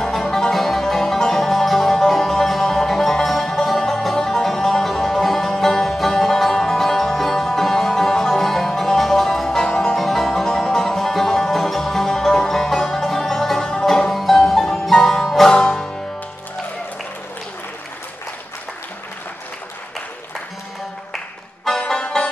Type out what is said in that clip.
(no speech)